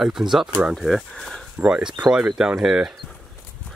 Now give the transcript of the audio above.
Opens up around here. Right, it's private down here.